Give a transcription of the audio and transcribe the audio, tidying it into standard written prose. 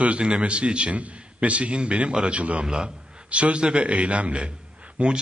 Söz dinlemesi için Mesih'in benim aracılığımla, sözle ve eylemle,